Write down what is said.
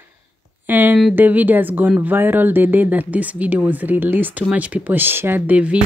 And the video has gone viral the day that this video was released. Too much people shared the video.